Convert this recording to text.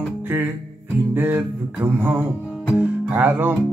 Care if you never come home. I don't.